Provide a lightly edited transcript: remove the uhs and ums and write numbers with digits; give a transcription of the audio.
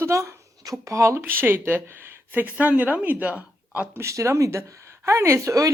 Da çok pahalı bir şeydi. 80 lira mıydı? 60 lira mıydı? Her neyse öyle.